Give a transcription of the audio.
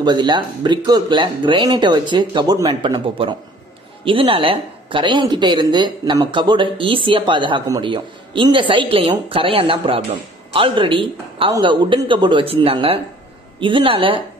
பதிலாக பிரிக் ஒர்க்கில் கிரானைட்டை வச்சு கபோர்ட் மேட் பண்ண போகிறோம். இதனால கரையான் கிட்ட இருந்து நம்ம கபோர்டை ஈஸியாக பாதுகாக்க முடியும். இந்த சைட்லையும் கரையான் தான் ப்ராப்ளம். ஆல்ரெடி அவங்க உட்டன் கபோர்டு வச்சிருந்தாங்க. இதனால